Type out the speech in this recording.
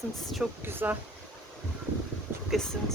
Esintisi çok güzel. Çok esintisi.